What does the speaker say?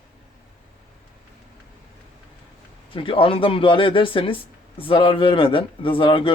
Çünkü anında müdahale ederseniz zarar vermeden de zarar